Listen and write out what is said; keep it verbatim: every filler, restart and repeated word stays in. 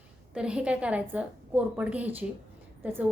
तर हे काय करायचं, कोरपड घ्यायची, त्याचं.